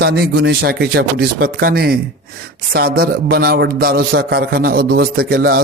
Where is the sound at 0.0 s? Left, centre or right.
Right.